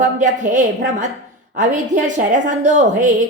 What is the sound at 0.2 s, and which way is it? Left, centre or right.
A woman's voice, right.